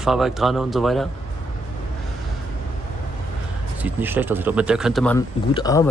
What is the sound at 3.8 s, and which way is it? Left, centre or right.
Speech, centre.